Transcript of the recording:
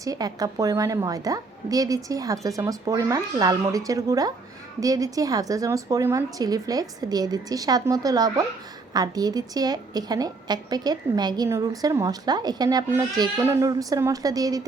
1 cup পরিমাণে ময়দা, দিয়ে দিচ্ছি হাফ চা চামচ পরিমাণ লাল মরিচের গুঁড়া, দিয়ে দিচ্ছি হাফ চা চামচ পরিমাণ চিলি ফ্লেক্স, দিয়ে দিচ্ছি স্বাদ মতো লবণ, আর দিয়ে দিচ্ছি এখানে এক প্যাকেট ম্যাগি নুডলসের মশলা। এখানে আপনারা যে কোনো নুডলসের মশলা দিয়ে দিতে।